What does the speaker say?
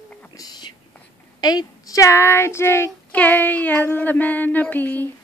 H, I, J, K, L, M, N, O, P.